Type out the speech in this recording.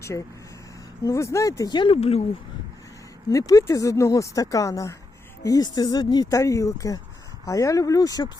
Ну, ви знаєте, я люблю не пити з одного стакана, їсти з однієї тарілки. А я люблю, щоб